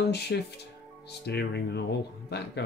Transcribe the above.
Downshift, steering and all, that